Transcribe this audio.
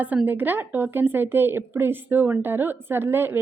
దగ్గర టోకెన్స్ అయితే ఎప్పుడు ఇస్తూ ఉంటారు. సర్లే.